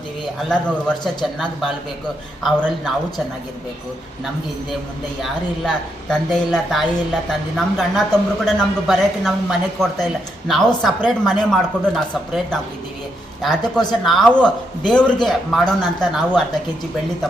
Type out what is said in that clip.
ಎಲ್ಲರೂ 100 ವರ್ಷ ಚೆನ್ನಾಗಿ ಬಾಳಬೇಕು, ಅವರಲ್ಲಿ ನಾವು ಚೆನ್ನಾಗಿರಬೇಕು. ನಮ್ಗೆ ಹಿಂದೆ ಮುಂದೆ ಯಾರೂ ಇಲ್ಲ, ತಂದೆ ಇಲ್ಲ, ತಾಯಿ ಇಲ್ಲ, ತಂದೆ ನಮ್ಗೆ ಅಣ್ಣ ತಮ್ಮರು ಕೂಡ ನಮ್ಗೆ ಬರೋಕ್ಕೆ ನಮ್ಗೆ ಮನೆ ಕೊಡ್ತಾ ಇಲ್ಲ. ನಾವು ಸಪ್ರೇಟ್ ಮನೆ ಮಾಡಿಕೊಂಡು ನಾವು ಸಪ್ರೇಟ್ ನಾವು ಇದ್ದೀವಿ. ಅದಕ್ಕೋಸ್ಕರ ನಾವು ದೇವ್ರಿಗೆ ಮಾಡೋಣ ಅಂತ ನಾವು ಅರ್ಧ ಕೆಜಿ ಬೆಳ್ಳಿ.